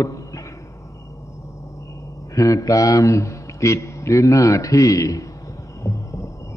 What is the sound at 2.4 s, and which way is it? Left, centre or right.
A man's voice, left.